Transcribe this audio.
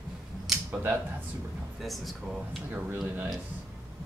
But that's super comfy. This is cool. That's like a really nice.